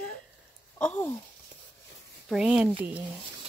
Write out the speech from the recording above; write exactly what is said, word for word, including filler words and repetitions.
Oh, Brandy.